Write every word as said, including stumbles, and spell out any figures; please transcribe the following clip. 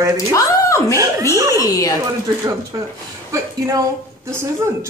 Oh, maybe. I want to drink out of the toilet. But, you know, this isn't